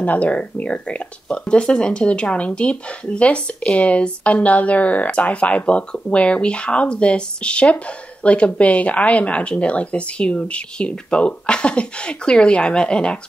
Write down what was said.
Another Mira Grant book. This is Into the Drowning Deep. This is another sci-fi book where we have this ship, like a big, I imagined it like this huge, huge boat. Clearly I'm an expert.